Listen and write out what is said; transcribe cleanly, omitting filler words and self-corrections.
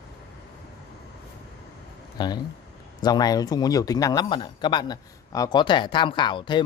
Đấy. Dòng này nói chung có nhiều tính năng lắm bạn ạ. Các bạn có thể tham khảo thêm.